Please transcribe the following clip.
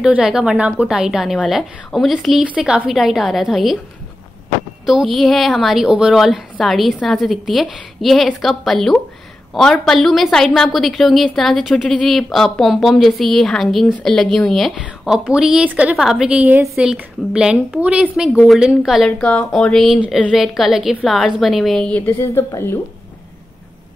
हो जाएगा, वरना आपको टाइट आने वाला है। और मुझे स्लीव से काफ़ी टाइट आ रहा था ये। तो ये है हमारी ओवरऑल साड़ी, इस तरह से दिखती है। ये है इसका पल्लू, और पल्लू में साइड में आपको दिख रहे होंगे इस तरह से छोटी छोटी सी पॉम पॉम जैसी ये हैंगिंग्स लगी हुई हैं। और पूरी ये इसका जो फैब्रिक है ये है सिल्क ब्लेंड, पूरे इसमें गोल्डन कलर का, orange red colour के फ्लावर्स बने हुए हैं। ये this is the pallu.